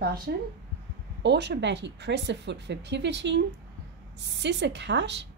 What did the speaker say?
Button, automatic presser foot for pivoting, scissor cut.